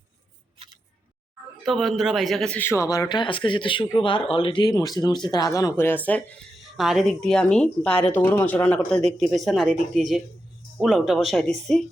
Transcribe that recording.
তো বন্ধুরা বাইজা গেছে 12:15। আজকে যেহেতু শুক্রবার, অলরেডি মসজিদে মসজিদে আজানও করে আছে। আর এদিক দিয়ে আমি বাইরে তো গরু মাংস রান্না করতে দেখতে পেয়েছেন, আর এদিক দিয়ে যে পোলাওটা বসাই দিচ্ছি।